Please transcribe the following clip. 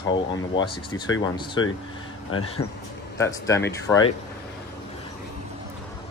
Hole on the Y62 ones too, and that's damaged freight.